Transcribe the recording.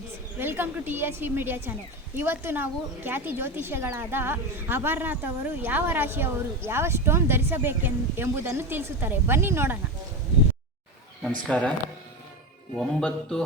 Welcome to TSV Media channel. ಇವತ್ತು ನಾವು ಖ್ಯಾತಿ ಜ್ಯೋತಿಷ್ಯಗಳಾದ ಅಮರ್ನಾಥ್ ಅವರು ಯಾವ ರಾಶಿಯವರು ಯಾವ ಸ್ಟೋನ್ ಧರಿಸಬೇಕೆಂಬುದನ್ನು ತಿಳಿಸುತ್ತಾರೆ. ಬನ್ನಿ ನೋಡೋಣ. ನಮಸ್ಕಾರ. 9.